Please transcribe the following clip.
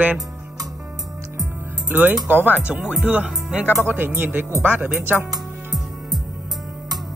Lưới có vải chống bụi thưa nên các bác có thể nhìn thấy củ bát ở bên trong.